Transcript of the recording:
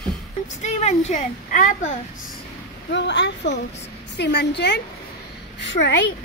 Steam engine, Airbus, Royal Air Force, steam engine, freight.